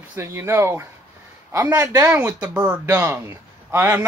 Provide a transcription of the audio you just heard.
Then you know I'm not down with the bird dung. I am